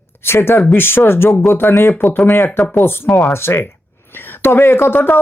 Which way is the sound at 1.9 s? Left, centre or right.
Left.